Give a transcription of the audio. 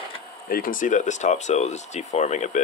Now you can see that this topsail is deforming a bit.